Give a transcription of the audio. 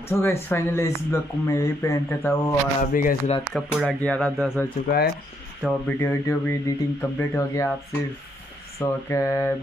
तो guys finally इस blog को मैं यही पे एंड करता हूँ। और अभी गाइस रात का पूरा 11:10 हो चुका है। तो वीडियो भी एडिटिंग कंप्लीट हो गया। आप सिर्फ सो के।